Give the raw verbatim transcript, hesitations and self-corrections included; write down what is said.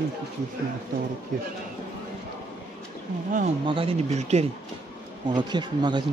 Nu știu ce este asta, o rocheș. Ah, un magazin de bijuterii. Un rocheș, un magazin.